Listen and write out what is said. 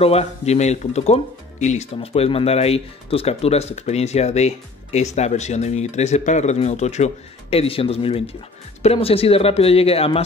gmail.com y listo, nos puedes mandar ahí tus capturas, tu experiencia de esta versión de MIUI 13 para el Redmi Note 8 edición 2021. Esperemos que así de rápido llegue a más